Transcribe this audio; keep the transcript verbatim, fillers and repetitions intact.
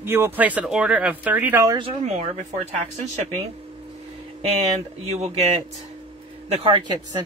You will place an order of thirty dollars or more before tax and shipping, and you will get the card kit sent.